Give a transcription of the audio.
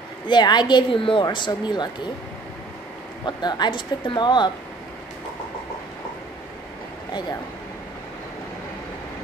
There, I gave you more, so be lucky. What the? I just picked them all up. There you go.